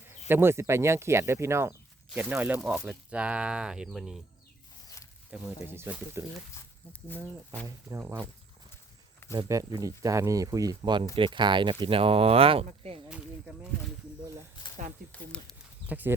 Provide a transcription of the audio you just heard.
จักมื้อสิไปเยื้องเขียดเด้อพี่น้อง เขียดน้อยเริ่มออกแล้วจ้า เห็นบ่นี่ จักมื้อจะสิชวนไปตุ้ย มันสิมืด ไปพี่น้อง เว้าแบะๆ อยู่นี่จ้า นี่ผู้บอลเกรขายนะพี่น้อง หมากแตงอันนี้เองกับแม่อันนี้กินเบิดละ 30 คุ้มอะ จักสิเฮ็ด